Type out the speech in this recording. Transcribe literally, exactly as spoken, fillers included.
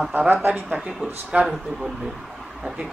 তাড়াতাড়ি তাকে পরিষ্কার হতে বললেন, তাকে।